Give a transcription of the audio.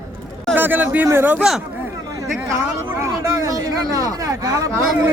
കാക്കന്റെ team റൗഫ.